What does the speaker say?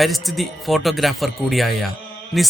പരിസ്ഥിതി ഫോട്ടോഗ്രാഫർ കൂടിയായ.